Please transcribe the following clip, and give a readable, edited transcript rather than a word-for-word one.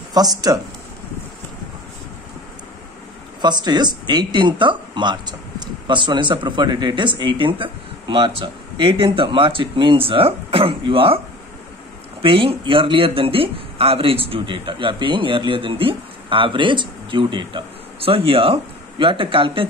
First is 18th March. First one is a preferred date is 18th March. 18th March, it means you are paying earlier than the average due date. You are paying earlier than the average due date. So here you have to calculate.